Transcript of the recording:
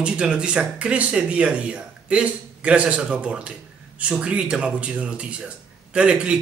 Mapuchito Noticias crece día a día. Es gracias a tu aporte. Suscríbete a Mapuchito Noticias. Dale click.